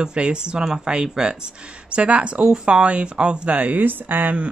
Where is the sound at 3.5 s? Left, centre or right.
Right.